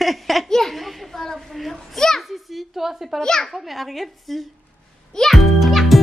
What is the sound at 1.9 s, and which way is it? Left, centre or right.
Children playing, centre.